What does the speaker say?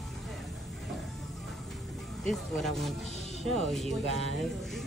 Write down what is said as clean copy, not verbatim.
This is what I want to show you guys.